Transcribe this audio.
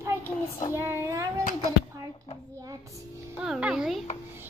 Parking is here. I'm not really good at parking yet. Oh, really?